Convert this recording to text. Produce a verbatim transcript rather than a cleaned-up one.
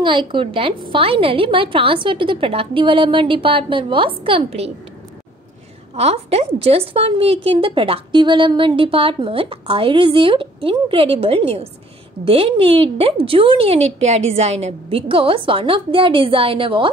I could, and finally my transfer to the product development department was complete. After just one week in the product development department, I received incredible news. They need a junior knitwear designer because one of their designer was